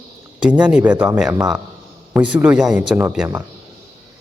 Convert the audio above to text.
ဒီညနေပဲသွားမယ်အမငွေစုလို့ရရင်ကျွန်တော်ပြန်ပါ။